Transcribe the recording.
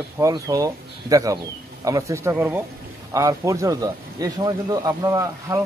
ফল সহ দেখাবো, আমরা চেষ্টা করব। আর পরিচর্যা এই সময় কিন্তু আপনারা হালকা।